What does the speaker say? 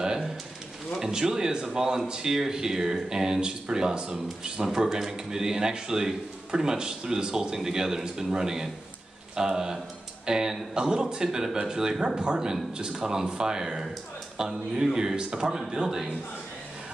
And Julia is a volunteer here, and she's pretty awesome. She's on the programming committee, and actually pretty much threw this whole thing together and has been running it. And a little tidbit about Julia, her apartment just caught on fire on New Year's, apartment building.